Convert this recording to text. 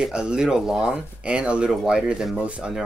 A little long and a little wider than most Under